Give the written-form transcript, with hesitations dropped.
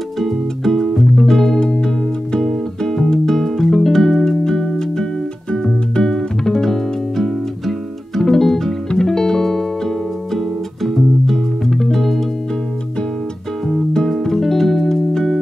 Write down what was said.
(no speech)